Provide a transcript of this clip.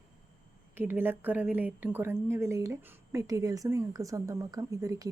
വിലക്കുറവിൽ ഏറ്റവും കുറഞ്ഞ വിലയിൽ മെറ്റീരിയൽസ് നിങ്ങൾക്ക് സ്വന്തമാക്കാം. ഇതൊരു.